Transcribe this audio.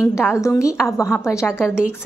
डाल दूंगी, आप वहां पर जाकर देख सकते।